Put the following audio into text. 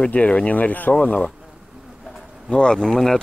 Дерева, не нарисованного. Ну ладно, мы на этом.